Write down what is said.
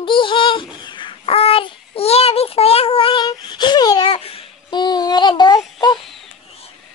है और ये अभी सोया हुआ है मेरा दोस्त।